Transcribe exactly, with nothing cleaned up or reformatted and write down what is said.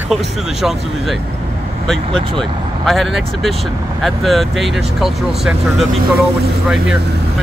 Goes to the Champs-Élysées. Like, literally. I had an exhibition at the Danish Cultural Center, Le Bicolore, which is right here.